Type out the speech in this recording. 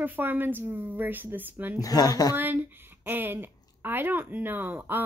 Performance versus the SpongeBob one, and I don't know.